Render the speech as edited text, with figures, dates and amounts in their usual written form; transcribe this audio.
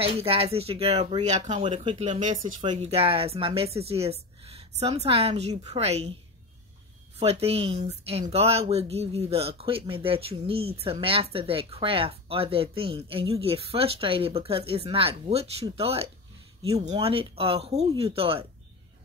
Hey, you guys, it's your girl Bree. I come with a quick little message for you guys. My message is, sometimes you pray for things and God will give you the equipment that you need to master that craft or that thing. And you get frustrated because it's not what you thought you wanted or who you thought.